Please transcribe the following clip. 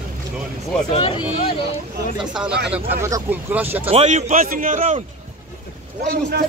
Sasa anataka kumcrush hata. Why are you passing around? Why you?